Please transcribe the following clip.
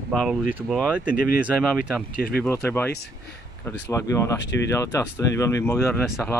Málo ľudí tu bolo, ale ten Devín je zaujímavý, tam tiež by bolo treba ísť. Každý Slovák by mal navštíviť, ale teraz to nie je veľmi moderné, sa.